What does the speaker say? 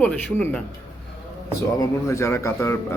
বলে শুনুন না। সো আমার মনে হয় যারা কাতার